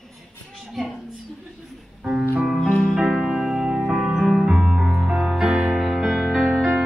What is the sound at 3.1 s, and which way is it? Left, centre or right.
Music, centre.